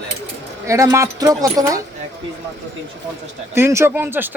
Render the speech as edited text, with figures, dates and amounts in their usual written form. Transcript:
এটা মাত্র কত ভাই? এক পিস মাত্র 350 টাকা। 350।